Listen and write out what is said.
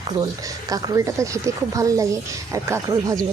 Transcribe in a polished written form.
কাঁকরোলটা তো খেতে খুব ভালো লাগে, আর কাঁকরোল ভাজবো।